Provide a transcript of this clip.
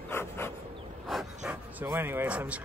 So anyways, I'm just